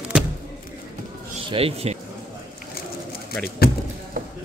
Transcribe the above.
Shaking. Ready.